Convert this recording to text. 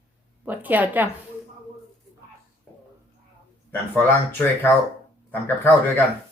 ปวดแขวจ้ะ แต่ฝรั่งช่วยเขาทำกับข้าวด้วยกัน